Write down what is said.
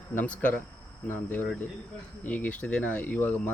ನಮಸ್ಕಾರ, ನಾನು ದೇವರೆಡ್ಡಿ. ಈಗ ಇಷ್ಟು ದಿನ ಇವಾಗ.